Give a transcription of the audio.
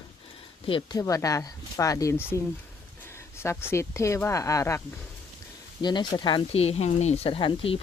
เทพเทวดาฟ้าดินสิ่ง ศักดิ์สิทธิ์เทวาอารักษ์ อยู่ในสถานที่แห่งนี้สถานที่